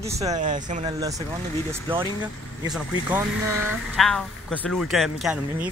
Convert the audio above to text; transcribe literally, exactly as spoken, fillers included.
Oggi siamo nel secondo video exploring. Io sono qui con... Ciao. Questo è lui che è Michele, un mio amico.